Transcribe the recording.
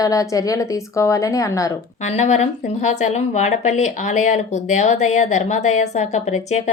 చర్యలు తీసుకోవాలని అన్నారు. అన్నవరం, సింహాచలం, వాడపల్లి ఆలయాలకు దేవాదాయ ధర్మాదాయ శాఖ ప్రత్యేక.